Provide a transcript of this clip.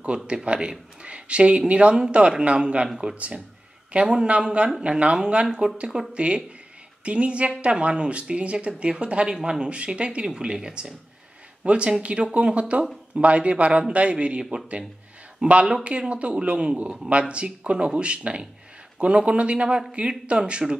করতে পারে। সেই নিরন্তর নাম গান করছেন। কেমন নাম গান? না, নাম গান করতে করতে তিনি যে একটা মানুষ, তিনি যে একটা দেহধারী মানুষ, সেটাই তিনি ভুলে গেছেন। বলছেন কীরকম হতো, বাইরে বারান্দায় বেরিয়ে পড়তেন, বালকের মতো উলঙ্গ, বাহ্যিক কোনো হুঁশ নাই। কোনো কোনো দিন আবার কীর্তন শুরু।